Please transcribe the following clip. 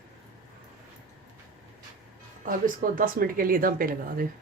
अब इसको 10 मिनट के लिए दम पे लगा दें।